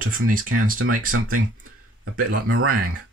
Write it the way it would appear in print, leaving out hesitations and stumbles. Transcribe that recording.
From these cans to make something a bit like meringue.